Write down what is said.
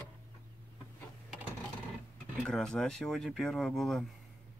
Гроза сегодня первая была.